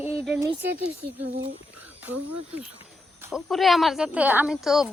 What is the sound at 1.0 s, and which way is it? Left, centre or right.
Speech, right.